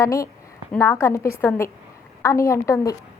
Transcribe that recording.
అని నాకు అనిపిస్తుంది అని అంటుంది.